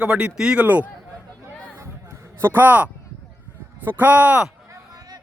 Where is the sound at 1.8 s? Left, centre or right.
Right.